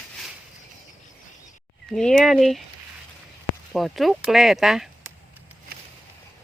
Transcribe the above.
เนี่ยนี่ พอสุกแล้วตา